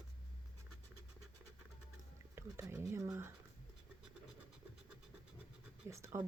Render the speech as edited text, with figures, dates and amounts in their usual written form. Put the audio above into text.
Tutaj nie ma. Jest.